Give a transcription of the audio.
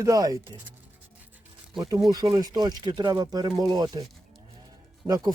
Дайте. Бо тому що листочки треба перемолоти. На.